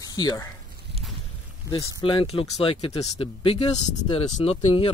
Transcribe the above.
Here. This plant looks like it is the biggest. There is nothing here.